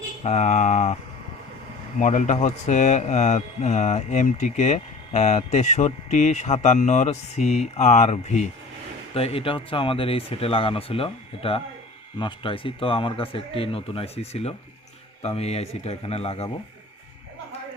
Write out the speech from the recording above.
মডেলটা হচ্ছে MTK 6357 CRV। তো এটা হচ্ছে আমাদের এই সেটে লাগানো ছিল, এটা নষ্ট আইসি। তো আমার কাছে একটি নতুন আইসি ছিল, তো আমি এই আইসিটা এখানে লাগাবো।